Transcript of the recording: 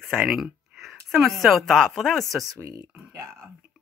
Exciting. Someone's so thoughtful. That was so sweet. Yeah.